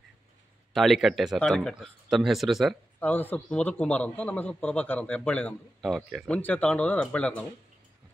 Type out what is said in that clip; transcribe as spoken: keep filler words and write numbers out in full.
Talikatte sir. ತಮ್ಮ ತಾಳಿಕಟ್ಟೆ. ತಮ್ಮ ಹೆಸರು ಸರ್? ಅವ್ರ ಹೆಸರು ಮಧುಕುಮಾರ್ ಅಂತ, ನಮ್ಮ ಹೆಸರು ಪ್ರಭಾಕರ್ ಅಂತ, ಹೆಬ್ಬಳ್ಳಿ ನಮ್ಮದು. ಓಕೆ. ಮುಂಚೆ ತಗೊಂಡೋದ್ರೆ ಹೆಬ್ಬಳ್ಳಿ ನಾವು.